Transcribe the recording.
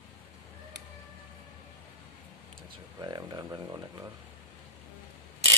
Kita coba ya, mudah-mudahan connect lur.